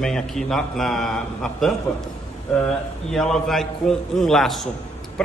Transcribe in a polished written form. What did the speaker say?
Aqui na tampa, e ela vai com um laço.